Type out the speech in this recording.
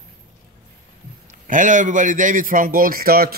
Hello everybody, David from Gold Star.